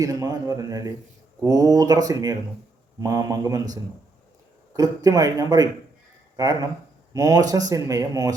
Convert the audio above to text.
Cinema എന്ന് പറഞ്ഞാൽ കൂതറ സിനിമയായിരുന്നു മാമാങ്കം എന്ന സിനിമ. കൃത്യമായി ഞാൻ പറയും, കാരണം മോശം സിനിമയെ മോശം.